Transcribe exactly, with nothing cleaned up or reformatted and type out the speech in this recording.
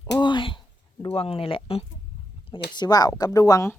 โอ้ย ดวงนี่แหละอื้อ บ่อยากสิเว้ากับดวง